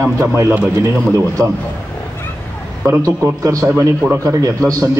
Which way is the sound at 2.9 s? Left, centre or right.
Right.